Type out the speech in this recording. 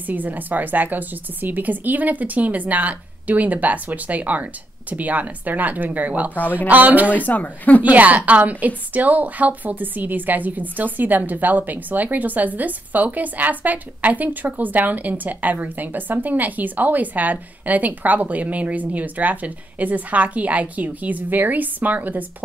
Season as far as that goes, just to see, because even if the team is not doing the best, which they aren't, to be honest, they're not doing very well. We're probably going to have an early summer. Yeah, it's still helpful to see these guys. You can still see them developing. So like Rachel says, this focus aspect, I think, trickles down into everything. But something that he's always had, and I think probably a main reason he was drafted, is his hockey IQ. He's very smart with his